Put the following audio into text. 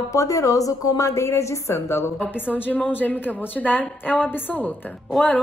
Poderoso com madeira de sândalo. A opção de irmão gêmeo que eu vou te dar é o Absoluta. O aroma